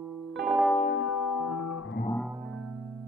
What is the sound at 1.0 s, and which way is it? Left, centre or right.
Music, left.